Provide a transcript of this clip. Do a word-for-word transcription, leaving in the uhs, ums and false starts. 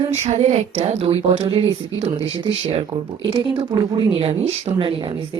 স্বাদের একটা দই পটলের রেসিপি তোমাদের সাথে শেয়ার করব। এটা কিন্তু পুরোপুরি নিরামিষ, তোমরা নিরামিষ।